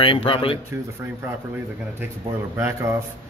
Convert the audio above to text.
Frame properly? To the frame properly. They're going to take the boiler back off.